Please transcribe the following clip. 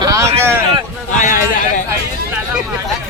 हा काय?